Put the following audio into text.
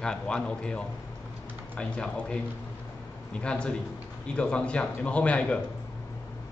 看我按 OK 哦，按一下 OK，你看这里一个方向，有没有后面还有一个？